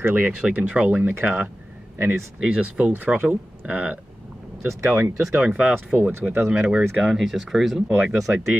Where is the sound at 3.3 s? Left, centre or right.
Right.